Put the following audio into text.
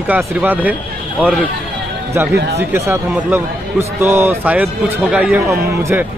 उनका आशीर्वाद है और जावेद जी के साथ मतलब कुछ तो शायद कुछ होगा, ये मुझे।